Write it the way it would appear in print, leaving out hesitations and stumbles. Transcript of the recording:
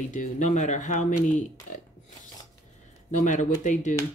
Do, no matter how many, no matter what they do.